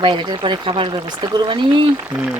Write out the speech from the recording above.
বাইরেটার পরে খাবার ব্যবস্থা করবানি।